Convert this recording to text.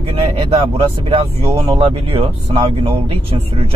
Günü Eda, burası biraz yoğun olabiliyor. Sınav günü olduğu için sürücü